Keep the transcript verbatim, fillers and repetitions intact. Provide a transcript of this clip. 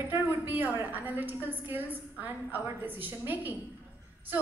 Better would be our analytical skills and our decision making.